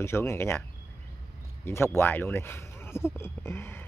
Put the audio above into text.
Sướng sướng nha cả nhà, dính sóc hoài luôn đi.